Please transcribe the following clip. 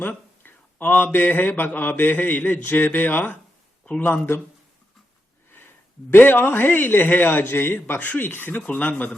ABH, bak ABH ile CBA kullandım. BAH ile HAC'yi, bak şu ikisini kullanmadım.